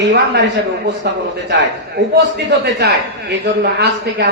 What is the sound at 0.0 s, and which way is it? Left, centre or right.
Speech, right.